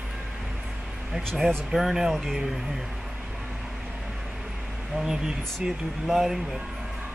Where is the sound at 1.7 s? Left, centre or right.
Centre.